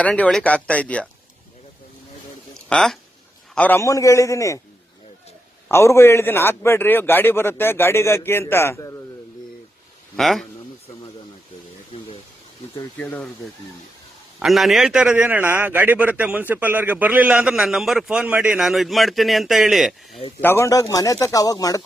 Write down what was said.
ಚರಂಡಿ ಒಳಗೆ ಹಾಕ್ತಾ ಇದೀಯ. ಹಾ, ಅವ್ರ ಅಮ್ಮನ್ಗೆ ಹೇಳಿದೀನಿ, ಅವ್ರಿಗೂ ಹೇಳಿದೀನಿ, ಹಾಕ್ಬೇಡ್ರಿ, ಗಾಡಿ ಬರುತ್ತೆ, ಗಾಡಿಗೆ ಹಾಕಿ ಅಂತ. ಇರೋದ್ರಲ್ಲಿ ಹಾ? ನಮಗೆ ಸಮಾಧಾನ ಆಗ್ತದೆ, ಯಾಕಂದ್ರೆ ಇಂಥವ್ರು ಕೇಳೋರು ಬೇಕು ನಿಮಗೆ. ಅಣ್ಣ, ನಾನು ಹೇಳ್ತಾ ಇರೋದು ಏನಣ್ಣ, ಗಾಡಿ ಬರುತ್ತೆ ಮುನ್ಸಿಪಲ್ ಅವ್ರಿಗೆ, ಬರ್ಲಿಲ್ಲ ಅಂದ್ರೆ ನನ್ನ ನಂಬರ್ ಫೋನ್ ಮಾಡಿ, ನಾನು ಇದ್ ಮಾಡ್ತೀನಿ ಅಂತ ಹೇಳಿ. ತಗೊಂಡೋಗಿ ಮನೆ ತಕ ಅವಾಗ.